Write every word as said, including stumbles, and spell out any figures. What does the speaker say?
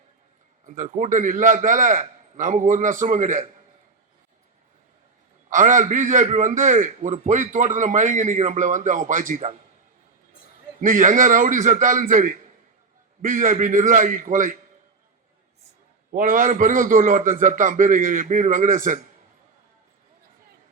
அந்த கூட்டணி இல்லாததால நமக்கு ஒரு நஷ்டமும் கிடையாது. ஆனால் பிஜேபி வந்து ஒரு பொய் தோட்டத்துல மயங்கி இன்னைக்கு நம்மளை வந்து அவங்க பாய்ச்சிக்கிட்டாங்க. இன்னைக்கு எங்க ரவுடி செத்தாலும் சரி, பிஜேபி நிர்வாகி கொலை. போன வாரம் பெருங்கல்தூர்ல ஒருத்தன் செத்தான், பீர் பீர் வெங்கடேசன்.